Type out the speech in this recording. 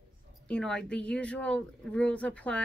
You know, the usual rules apply.